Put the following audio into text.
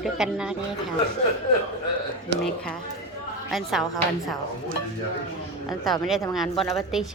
ด้วยกันนะนี่ค่ะ เห็นไหมคะ วันเสาร์ค่ะวันเสาร์ วันเสาร์ไม่ได้ทำงาน Bon appétit.